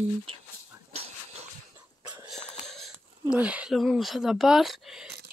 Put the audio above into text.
Vale, lo vamos a tapar.